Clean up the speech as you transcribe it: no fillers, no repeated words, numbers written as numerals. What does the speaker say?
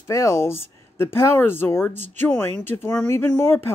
Fails, the Powerzords join to form even more